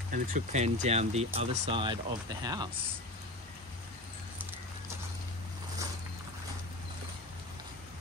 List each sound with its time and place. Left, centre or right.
0.1 s speech: right